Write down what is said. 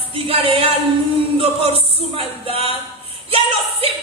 Castigaré al mundo por su maldad y a los